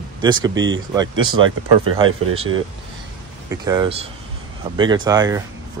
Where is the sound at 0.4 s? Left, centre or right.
Right.